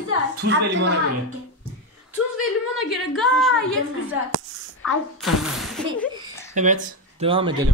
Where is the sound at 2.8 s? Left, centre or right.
Centre.